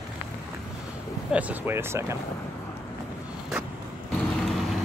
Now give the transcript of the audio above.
Let's just wait a second.